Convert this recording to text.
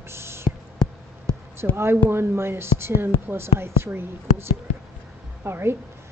So I1 minus 10 plus I3 equals 0. All right.